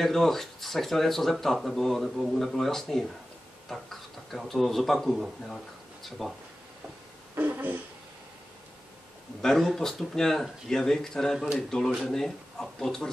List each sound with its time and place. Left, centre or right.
0.0 s speech: centre
7.3 s a sound: right
9.4 s speech: centre